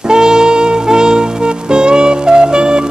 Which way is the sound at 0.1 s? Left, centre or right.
Right.